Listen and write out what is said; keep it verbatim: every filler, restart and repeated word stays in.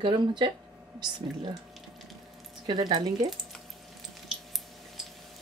गर्म हो जाए, बिस्मिल्लाह, इसके अंदर डालेंगे।